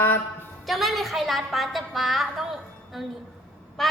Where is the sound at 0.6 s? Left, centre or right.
Centre.